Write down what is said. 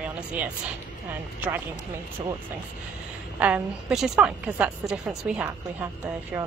On as he is and dragging me towards things, which is fine because that's the difference we have. We have the, if you're on